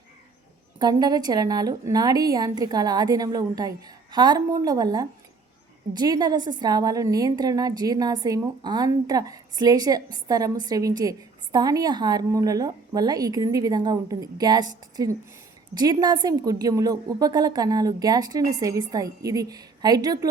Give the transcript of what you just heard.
కండర చలనాలు నాడీ యాంత్రికాల ఆధీనంలో ఉంటాయి. హార్మోన్ల వల్ల జీర్ణరస స్రావాలు నియంత్రణ. జీర్ణాశయము ఆంత్ర శ్లేష్మస్తరము స్రవించే స్థానీయ హార్మోన్ల వల్ల ఈ క్రింది విధంగా ఉంటుంది. గ్యాస్ట్రిన్. జీర్ణాశయం కుడ్యములో ఉపకళ కణాలు గ్యాస్ట్రిన్ స్రవిస్తాయి. ఇది.